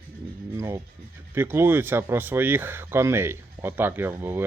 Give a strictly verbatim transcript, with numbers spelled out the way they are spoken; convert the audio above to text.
Ну, піклуються про своїх коней. Отак я би.